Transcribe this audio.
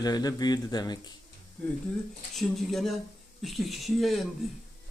Öyle büyüdü demek. Büyüdü. Şimdi gene iki kişiye indi.